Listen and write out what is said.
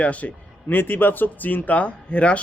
আসে। নেতিবাচক চিন্তা হ্রাস।